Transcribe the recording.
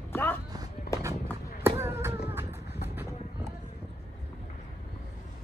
Da.